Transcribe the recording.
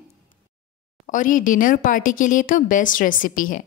और ये dinner party के लिए तो बेस्ट रेसिपी है।